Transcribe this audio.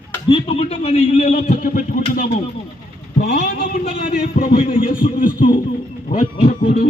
దీపముండగానే ఇల్లు ఎలా చక్క పెట్టుకుంటున్నాము? ప్రాణముండగానే ప్రభు అయిన యేసుక్రీస్తు రక్షకుడు.